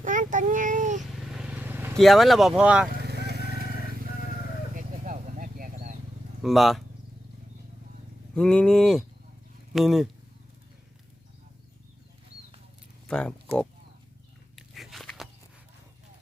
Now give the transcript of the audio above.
มันตัวใหญ่ เกียร์มันระบอพอ บ่ นี่นี่นี่นี่นี่ ฟาร์มกบ